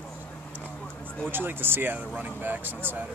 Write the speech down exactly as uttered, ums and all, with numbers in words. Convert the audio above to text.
What would you like to see out of the running backs on Saturday?